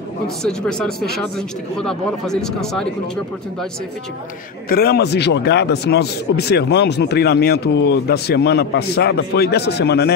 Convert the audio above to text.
Quando os adversários fechados, a gente tem que rodar a bola, fazer eles cansarem e quando tiver oportunidade ser efetivo. Tramas e jogadas que nós observamos no treinamento da semana passada, foi dessa semana, né?